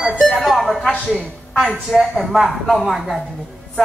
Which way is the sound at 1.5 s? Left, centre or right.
Centre.